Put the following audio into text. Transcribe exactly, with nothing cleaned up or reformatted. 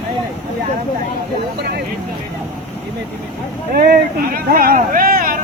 ए,